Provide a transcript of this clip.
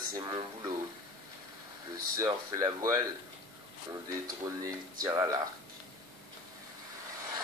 C'est mon boulot. Le surf et la voile ont détrôné le tir à l'arc.